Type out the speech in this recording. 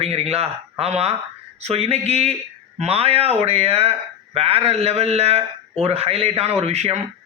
அப்படிங்கிறீங்களா? ஆமாம். ஸோ இன்னைக்கு மாயாவுடைய வேற லெவலில் ஒரு ஹைலைட்டான ஒரு விஷயம்.